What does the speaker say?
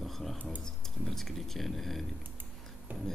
أخرى تقدر تكليكي على هادي.